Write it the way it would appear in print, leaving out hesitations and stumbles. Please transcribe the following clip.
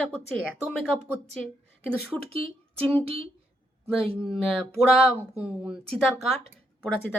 করছে, এত মেকআপ করছে, কিন্তু শুটকি, চিমটি, পোড়া চিতার কাঠ, পোড়া চিতার।